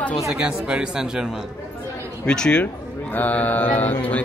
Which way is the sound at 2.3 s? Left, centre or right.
Centre.